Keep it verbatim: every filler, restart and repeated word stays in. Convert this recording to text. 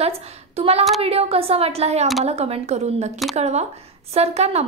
तुम्हाला हा व्हिडिओ कसा वाटला हे आम्हाला कमेंट करून नक्की कळवा. सरकारनामा.